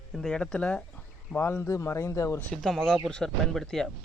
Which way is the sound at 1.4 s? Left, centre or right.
Left.